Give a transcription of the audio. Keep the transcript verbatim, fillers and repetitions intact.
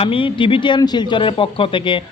আমি টিভিটেন শিলচরের পক্ষ থেকে।